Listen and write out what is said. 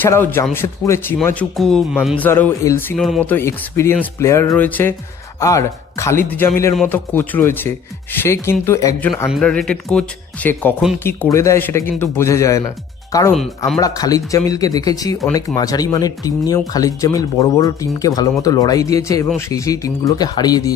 এছাড়াও জামশেদপুরে চিমাচুকু, মানজারো, এলসিনোর মতো experience player রয়েছে, আর খালিদ জামিলের মতো কোচ রয়েছে। সে কিন্তু একজন আন্ডাররেটেড কোচ, সে কখন কি করে দেয় সেটা কিন্তু বোঝা যায় না। কারণ আমরা খালিদ জামিলকে দেখেছি অনেক মাঝারি মানের টিম নিয়েও খালিদ জামিল বড় বড় টিমকে ভালো মতো লড়াই দিয়েছে এবং সেই সেই টিমগুলোকে হারিয়ে দিয়েছে।